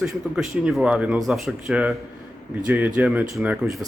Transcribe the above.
Jesteśmy tu gościnni w Oławie, no zawsze gdzie jedziemy, czy na jakąś